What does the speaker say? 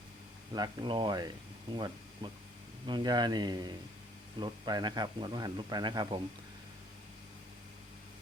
หลักร้อยงวด น้องย่านี่ ลดไปนะครับงวดว่าหันลดไปนะครับผม